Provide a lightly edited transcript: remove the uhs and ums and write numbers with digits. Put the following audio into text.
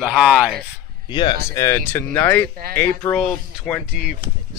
The Hive. Yes, tonight, April 20.